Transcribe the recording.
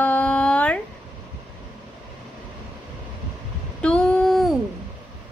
2.